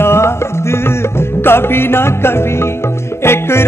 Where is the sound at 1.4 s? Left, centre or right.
Left.